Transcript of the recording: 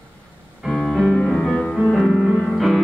(no speech)